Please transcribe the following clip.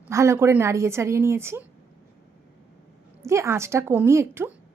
ভালো করে নাড়িয়ে চাড়িয়ে নিয়েছি। দিয়ে আঁচটা কমিয়ে একটু।